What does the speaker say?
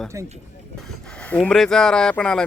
Thank you. उमरेचा राया पण आला.